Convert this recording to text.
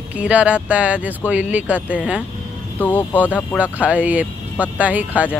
कीड़ा रहता है जिसको इल्ली कहते हैं, तो वो पौधा पूरा खा, ये पत्ता ही खा जाता।